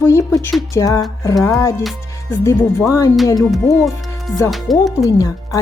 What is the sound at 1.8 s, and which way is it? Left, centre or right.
Speech, centre.